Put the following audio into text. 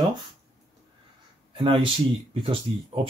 And now you see, because the